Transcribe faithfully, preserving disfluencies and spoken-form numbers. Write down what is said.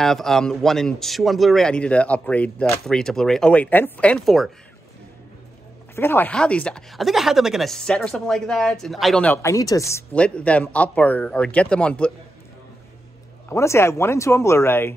Um, one and two on Blu-ray. I needed to upgrade uh, three to Blu-ray. Oh, wait, and, and four. I forget how I have these. I think I had them like in a set or something like that. And I don't know. I need to split them up or, or get them on Blu- I want to say I have one and two on Blu-ray.